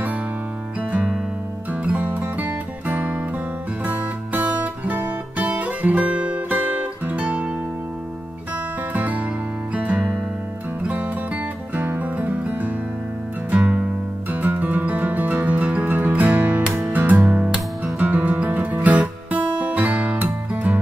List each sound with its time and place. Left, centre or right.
1.7 s music: right
8.9 s music: right